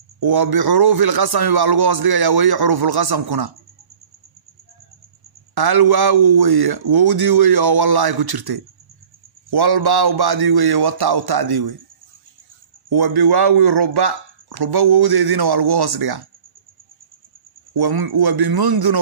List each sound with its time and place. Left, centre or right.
0.2 s a man's voice: right
5.5 s a man's voice: right
12.9 s a man's voice: right
17.7 s a man's voice: right